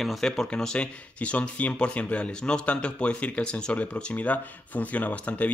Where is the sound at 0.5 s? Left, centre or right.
Centre.